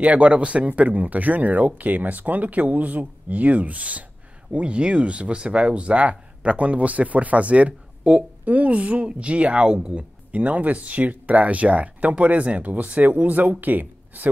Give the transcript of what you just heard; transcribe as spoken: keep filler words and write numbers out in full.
E agora você me pergunta: "Júnior, ok, mas quando que eu uso use?" O use você vai usar para quando você for fazer o uso de algo e não vestir, trajar. Então, por exemplo, você usa o quê? Você